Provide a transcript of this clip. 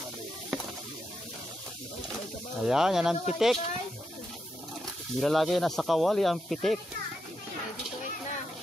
Ayan, yan ang pitik. Nilalagay na sa kawali ang pitik.